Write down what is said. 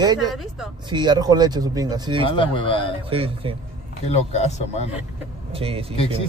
¿Se lo has visto? Sí, arroz con leche su pinga, sí, he visto. A la huevada. Sí. Qué locazo, mano. Sí. Que